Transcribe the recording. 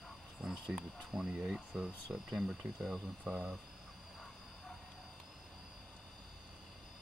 It's Wednesday the 28th of September 2005.